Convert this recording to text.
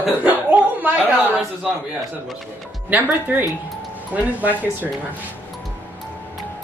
Oh my god. I don't know the rest of the song, but yeah, I said Westbrook. Number 3. When is Black History Month?